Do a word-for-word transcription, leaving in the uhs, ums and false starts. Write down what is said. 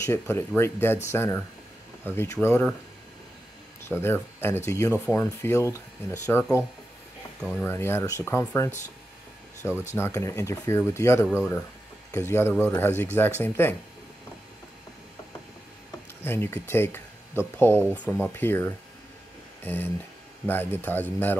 It, put it right dead center of each rotor. So there, and it's a uniform field in a circle going around the outer circumference. So it's not gonna interfere with the other rotor, because the other rotor has the exact same thing. And you could take the pole from up here and magnetize metal.